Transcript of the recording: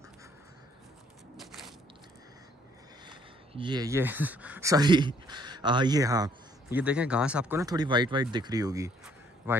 ये सॉरी, ये हाँ, ये देखें घास आपको ना थोड़ी वाइट वाइट दिख रही होगी, वाइट।